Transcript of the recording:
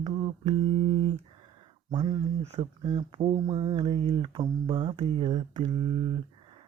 പൂന്തോപ്പിൽ, മണ്ണിൻ സ്വപ്ന പൂമാലയിൽ പമ്പാ തീരത്തിൽ.